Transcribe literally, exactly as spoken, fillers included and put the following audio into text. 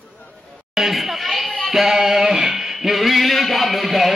Girl, you really got me going.